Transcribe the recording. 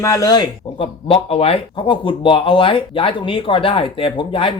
มาเลย ผมก็บล็อกเอาไว้เขาก็ขุดบ่อเอาไว้ ย้ายตรงนี้ก็ได้ แต่ผมย้าย